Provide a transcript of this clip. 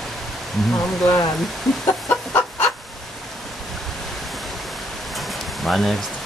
I'm glad. My next.